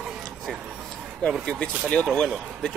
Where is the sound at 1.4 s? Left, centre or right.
Centre.